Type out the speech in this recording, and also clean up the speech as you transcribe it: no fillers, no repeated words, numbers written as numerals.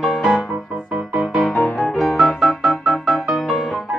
(no speech)